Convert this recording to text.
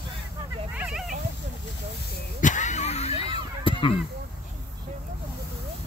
Debbie said, I'm going to get those.